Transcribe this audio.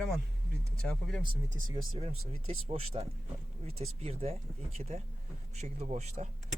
Hemen bir şey yapabilir misin? Vitesi gösterebilir misin? Vites boşta. Vites 1'de, 2'de bu şekilde boşta.